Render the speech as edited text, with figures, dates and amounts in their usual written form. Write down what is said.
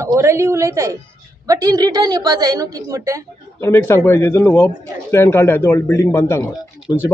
Orally उलयताय, but in return येवपा जाय न्हू कितें म्हणटा. मॅडम, एक सांगपा, जेन्ना हो प्लॅन काडला, येदो व्हडलो बिल्डींग बांदता म्युन्सिपल.